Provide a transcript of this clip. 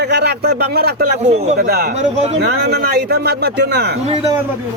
রাখতে, বাংলা রাখতে লাগবো দাদা। না, না, না, না, ইটা মাত মাতিও না। তুমি এটা মাত মাতিও না।